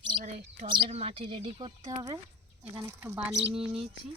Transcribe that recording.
এবারে টবের মাটি রেডি করতে হবে। এখানে একটু বালি নিয়ে নিয়েছি।